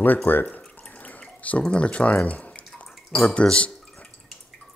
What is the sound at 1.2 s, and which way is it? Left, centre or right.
Speech, left.